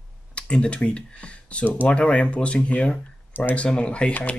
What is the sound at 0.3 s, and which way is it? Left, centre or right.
Speech, centre.